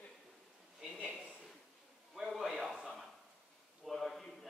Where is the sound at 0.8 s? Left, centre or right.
Centre.